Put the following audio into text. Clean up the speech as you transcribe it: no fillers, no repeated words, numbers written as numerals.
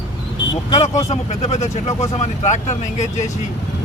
మొక్కల కోసము, పెద్ద పెద్ద చెట్ల కోసం అని ట్రాక్టర్ని ఎంగేజ్ చేసి.